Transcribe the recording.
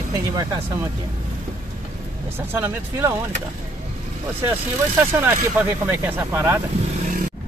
Tem de embarcação aqui. Estacionamento fila única. Você assim, eu vou estacionar aqui para ver como é que é essa parada.